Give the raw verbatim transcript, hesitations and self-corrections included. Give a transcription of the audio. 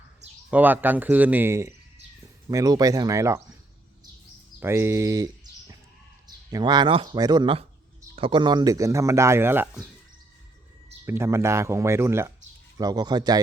เพราะว่ากลางคืนนี่ ไม่รู้ไปทางไหนหรอก ไป อย่างว่าเนาะวัยรุ่นเนาะเขาก็นอนดึกกันธรรมดาอยู่แล้วล่ะ เป็นธรรมดาของวัยรุ่นแล้ว เราก็เข้าใจ